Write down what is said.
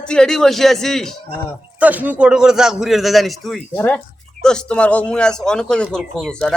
তুই এডি বসে আছিস? তো মুই করে করে যা ঘুরে জানিস তুই। তো তোমার মুই আজ অনেক খোঁজ।